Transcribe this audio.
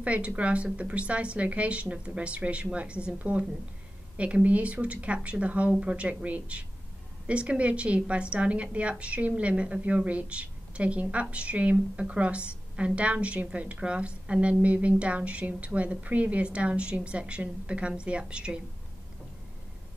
Photographs of the precise location of the restoration works is important. It can be useful to capture the whole project reach. This can be achieved by starting at the upstream limit of your reach, taking upstream, across and downstream photographs, and then moving downstream to where the previous downstream section becomes the upstream.